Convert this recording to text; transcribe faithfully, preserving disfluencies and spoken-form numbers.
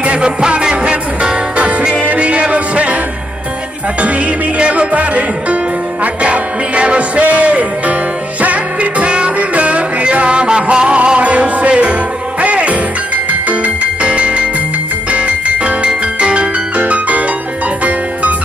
Everybody, I really ever said, I dream me everybody, I got me ever say, Shakti Tony love me on my heart, you say, hey.